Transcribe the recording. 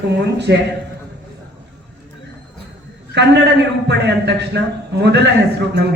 ಮುಂಚೆ ಕನ್ನಡ ನಿರೂಪಣೆ ಅಂದ ತಕ್ಷಣ ಮೊದಲ ಹೆಸರು ನಮ್ಗೆ.